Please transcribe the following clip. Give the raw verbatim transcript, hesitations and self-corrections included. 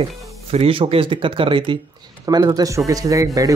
फिर ये शोकेस दिक्कत कर रही थी, तो मैंने सोचा शोकेस की जगह एक बेड।